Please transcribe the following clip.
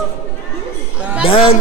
Ben.